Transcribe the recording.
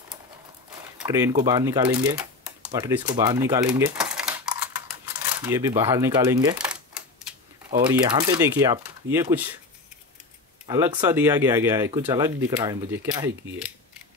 Train को बाहर निकालेंगे, पटरी को बाहर निकालेंगे, ये भी बाहर निकालेंगे। और यहाँ पे देखिए आप, ये कुछ अलग सा दिया गया है, कुछ अलग दिख रहा है मुझे, क्या है कि ये।